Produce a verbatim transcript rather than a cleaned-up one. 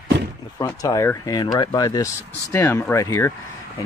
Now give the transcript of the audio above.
The front tire, and right by this stem right here. And